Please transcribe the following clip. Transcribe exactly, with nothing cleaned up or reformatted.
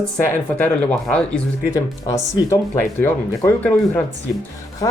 Це N F T рольова гра із відкритим а, світом Play to Earn, якою керують гравці.